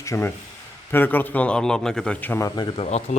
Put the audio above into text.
Kimi pereqorotkanın aralarına qədər, kəmərinə qədər atılıb.